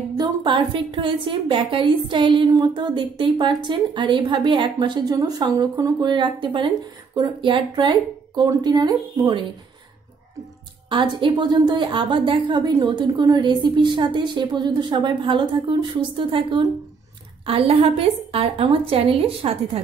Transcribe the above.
একদম পারফেক্ট হয়েছে, বেকারি স্টাইলের মতো দেখতেই পারছেন। আর এভাবে এক মাসের জন্য সংরক্ষণও করে রাখতে পারেন কোনো এয়ারটাইট কন্টেনারে ভরে। আজ এ পর্যন্তই, আবার দেখা হবে নতুন কোনো রেসিপির সাথে। সে পর্যন্ত সবাই ভালো থাকুন, সুস্থ থাকুন। আল্লাহ হাফেজ। আর আমার চ্যানেলের সাথে থাকুন।